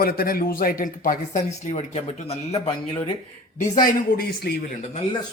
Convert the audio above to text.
അതുപോലെ തന്നെ ലൂസായിട്ട് എനിക്ക് പാകിസ്ഥാനി സ്ലീവ് അടിക്കാൻ പറ്റും. നല്ല ഭംഗിയിലൊരു ഡിസൈനും കൂടി ഈ സ്ലീവിലുണ്ട്. നല്ല.